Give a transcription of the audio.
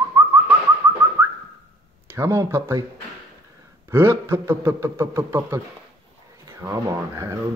Come on, puppy. Pup, pup, pup, pup, pup, pup, pup, pup. Come on,